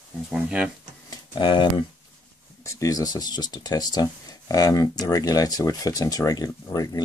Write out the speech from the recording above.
There's one here. Excuse this, it's just a tester. The regulator would fit into